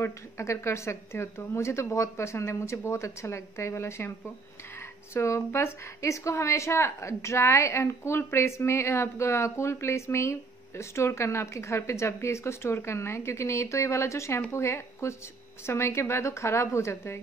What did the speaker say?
अगर कर सकते हो तो। मुझे तो बहुत पसंद है, मुझे बहुत अच्छा लगता है ये वाला शैम्पू। सो बस इसको हमेशा dry and cool place में ही स्टोर करना, आपके घर पे जब भी इसको स्टोर करना है, क्योंकि नहीं तो ये वाला जो शैम्पू है कुछ समय के बाद वो ख़राब हो जाता है।